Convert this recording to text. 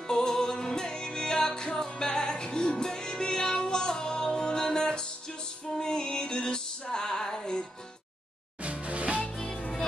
Oh, and maybe I'll come back, maybe I won't, and that's just for me to decide.